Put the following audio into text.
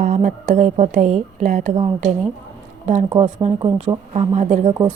మెత్తగా అయిపోతాయి లేతగా ఉంటేనే. దానికోసమని కొంచెం ఆ మాదిరిగా.